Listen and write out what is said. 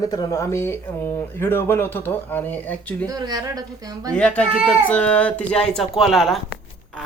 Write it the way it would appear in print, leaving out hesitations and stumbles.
मित्रांनो, आम्ही व्हिडिओ बनवत होतो आणि ॲक्च्युली दुर्गा रडत होते मग बंद. एकाकीतच तिच्या आईचा कॉल आला.